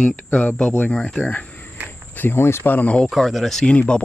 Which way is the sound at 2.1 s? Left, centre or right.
Left.